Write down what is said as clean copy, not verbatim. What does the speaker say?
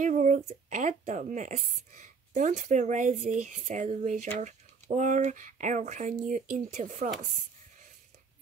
Looked at the mess. "Don't be lazy," said Wizard, "or I'll turn you into frost."